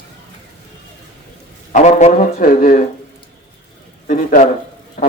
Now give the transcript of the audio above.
আমার মনে হচ্ছে যে তিনি তার।